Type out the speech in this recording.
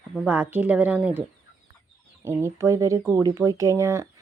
അപ്പം ബാക്കിയുള്ളവരാണിത്. ഇനിയിപ്പോൾ ഇവർ കൂടിപ്പോയി കഴിഞ്ഞാൽ.